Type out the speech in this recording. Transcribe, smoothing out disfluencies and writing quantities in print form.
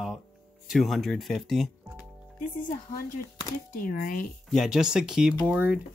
250. This is 150, right? Yeah, just the keyboard.